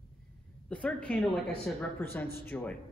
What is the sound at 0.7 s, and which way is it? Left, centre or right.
Speech, centre.